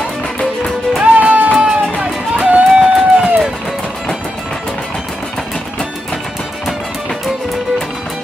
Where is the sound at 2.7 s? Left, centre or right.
Centre.